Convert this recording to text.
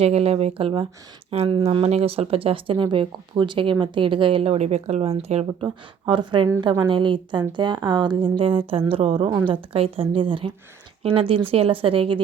ಪೂಜೆಗೆಲ್ಲ ಬೇಕಲ್ವ, ನಮ್ಮ ಮನೆಗೆ ಸ್ವಲ್ಪ ಜಾಸ್ತಿಯೇ ಬೇಕು ಪೂಜೆಗೆ ಮತ್ತು ಎಡ್ಗಾಯಿ ಎಲ್ಲ ಹೊಡಿಬೇಕಲ್ವ ಅಂತ ಹೇಳ್ಬಿಟ್ಟು ಅವ್ರ ಫ್ರೆಂಡ್ ಮನೇಲಿ ಇತ್ತಂತೆ, ಅಲ್ಲಿಂದನೇ ತಂದರು ಅವರು. ಒಂದು 10 ಕಾಯಿ ತಂದಿದ್ದಾರೆ. ಇನ್ನು ದಿನಸಿ ಎಲ್ಲ ಸರಿಯಾಗಿದೆ.